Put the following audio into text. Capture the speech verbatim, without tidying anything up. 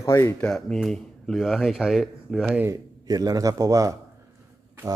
ค่อยจะมีเหลือให้ใช้เหลือให้เห็นแล้วนะครับ เพราะว่า